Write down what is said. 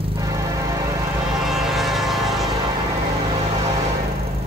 (no speech)